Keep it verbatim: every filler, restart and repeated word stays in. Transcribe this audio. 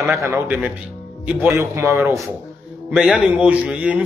N'a ka n'aw dɛmɛ bi, i bɔra, i ye kuma wɛrɛw fɔ, mais yanni n k'o jouer, i ye min.